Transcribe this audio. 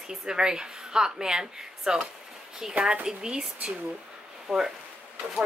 He's a very hot man, so he got these two for